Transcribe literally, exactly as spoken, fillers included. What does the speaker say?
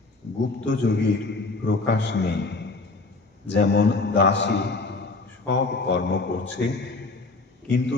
গুপ্তযোগীর প্রকাশ নেই। যেমন দাসী সব কর্ম করছে, কিন্তু।